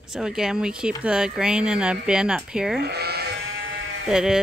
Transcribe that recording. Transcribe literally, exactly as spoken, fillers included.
So again, we keep the grain in a bin up here that is.